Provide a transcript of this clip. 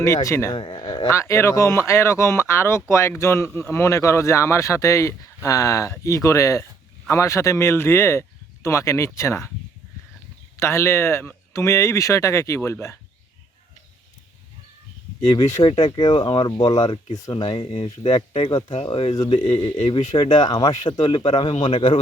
নিচ্ছি না। এরকম এরকম আরও কয়েকজন মনে করো যে আমার সাথেই ই করে আমার সাথে মিল দিয়ে তোমাকে নিচ্ছে না, তাহলে তুমি এই বিষয়টাকে কি বলবে? এই বিষয়টাকেও আমার বলার কিছু নাই, শুধু একটাই কথা, ওই যদি এই বিষয়টা আমার সাথে হলে পরে আমি মনে করবো।